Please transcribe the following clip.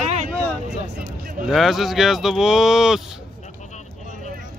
Laziz gazdi bo'z.